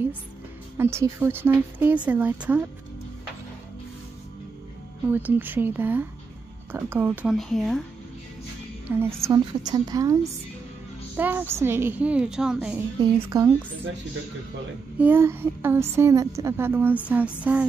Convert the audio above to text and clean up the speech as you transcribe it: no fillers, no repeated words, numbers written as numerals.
And £2.49 for these, they light up. A wooden tree there. Got a gold one here. And this one for £10. They're absolutely huge, aren't they? These gunks. They actually look good quality. Yeah, I was saying that about the ones downstairs.